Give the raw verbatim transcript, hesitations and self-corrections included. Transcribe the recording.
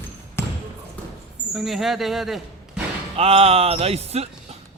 형님 해야 돼, 해야 돼. 아, 나이스.